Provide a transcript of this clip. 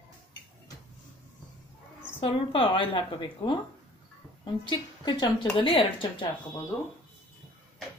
ಸ್ವಲ್ಪ ಆಯಿಲ್ ಹಾಕಬೇಕು. ಒಂದು ಚಿಕ್ಕ ಚಮಚದಲ್ಲಿ 2 ಚಮಚ ಹಾಕೋಬೋದು.